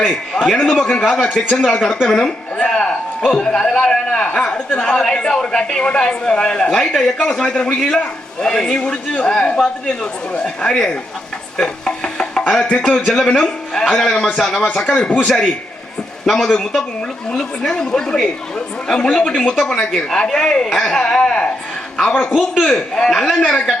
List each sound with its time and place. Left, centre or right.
0.6 s a man's voice: centre
11.5 s music: centre
13.1 s a woman's voice: centre
14.8 s speech: left
15.2 s a woman's voice: centre